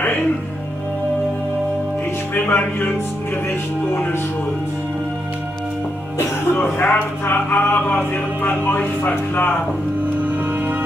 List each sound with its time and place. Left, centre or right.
2.3 s music: left
3.9 s music: left
6.5 s music: left